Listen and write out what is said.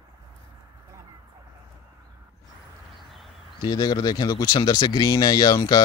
तो ये अगर देखें तो कुछ अंदर से ग्रीन है या उनका।